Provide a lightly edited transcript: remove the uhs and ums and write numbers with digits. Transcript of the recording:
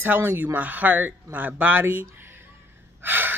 Telling you, my heart, my body.